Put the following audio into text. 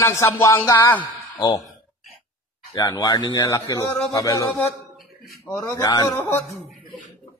Ng Zamboanga. Oh. Yan, warning yan laki lo. Robot, Kabelo. Robot. Oh, robot, Yan. Robot.